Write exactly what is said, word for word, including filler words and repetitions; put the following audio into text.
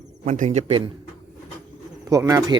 มันถึงจะเป็น พวกหน้าเพจ